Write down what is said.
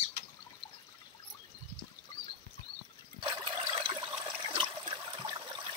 (no speech)